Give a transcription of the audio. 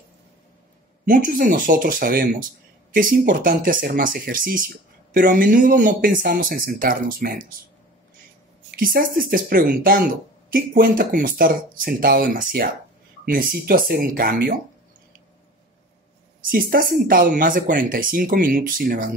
Muchos de nosotros sabemos que es importante hacer más ejercicio, pero a menudo no pensamos en sentarnos menos. Quizás te estés preguntando, ¿qué cuenta como estar sentado demasiado? ¿Necesito hacer un cambio? Si estás sentado más de 45 minutos sin levantar